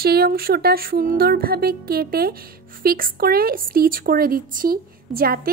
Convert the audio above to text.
সেই অংশটা সুন্দরভাবে কেটে ফিক্স করে স্টিচ করে দিচ্ছি, যাতে